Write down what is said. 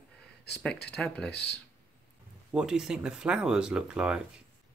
spectabilis. What do you think the flowers look like?